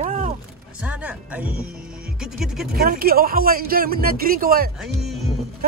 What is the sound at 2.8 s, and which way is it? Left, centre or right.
Speech, right.